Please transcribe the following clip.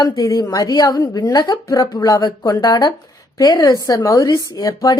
தேதி மரியாவின் விண்ணக பிறப்பு விழாவை கொண்டாட பேரரசர் மௌரிஸ் ஏற்பாடு.